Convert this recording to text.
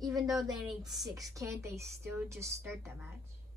Even though they need 6, can't they still just start the match?